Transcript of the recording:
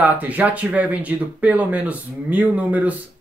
E já tiver vendido pelo menos 1.000 números,